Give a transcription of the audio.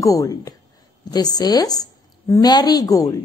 Gold. This is marigold.